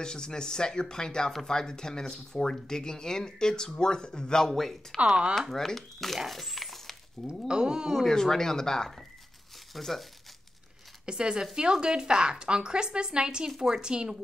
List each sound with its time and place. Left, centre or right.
0.0 s speech: centre
4.5 s speech: centre
6.1 s a sound: centre
7.4 s speech: right
8.0 s speech: centre
11.1 s speech: right